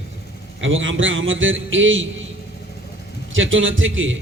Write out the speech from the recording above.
এবং আমরা আমাদের এই চেতনা থেকে।